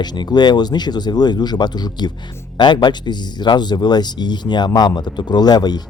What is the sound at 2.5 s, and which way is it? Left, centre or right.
Speech, left.